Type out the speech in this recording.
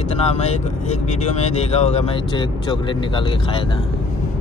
इतना मैं एक वीडियो में देखा होगा, मैं एक चॉकलेट निकाल के खाया था।